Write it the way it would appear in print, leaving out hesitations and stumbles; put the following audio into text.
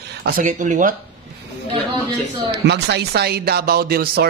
Asa gani ito liwat? Davao del Sur. Magsaysay, Davao del Sur.